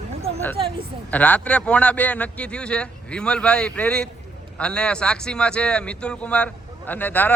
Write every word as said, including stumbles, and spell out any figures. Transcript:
હું તો મચાવીશ જ. રાત્રે પોણા બે નક્કી થયું છે. વિમલભાઈ પ્રેરિત અને સાક્ષીમાં છે મિતુલ કુમાર અને ધારા.